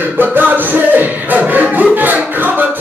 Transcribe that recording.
But God said, you can't come.